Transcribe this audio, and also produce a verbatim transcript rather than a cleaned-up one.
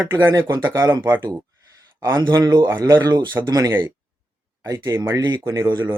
అన్నట్లుగానే కొంతకాలం పాటు ఆందోళనలు, అల్లర్లు సద్దుమణిగాయి. అయితే మళ్ళీ కొన్ని రోజుల్లో.